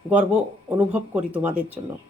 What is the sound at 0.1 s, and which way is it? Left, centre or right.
Speech, centre.